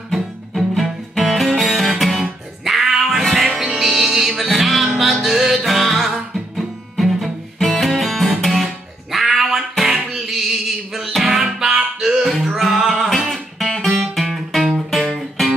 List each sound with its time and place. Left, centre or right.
0.1 s music: centre
8.4 s guitar: centre
9.1 s music: centre
12.3 s music: centre
13.3 s music: centre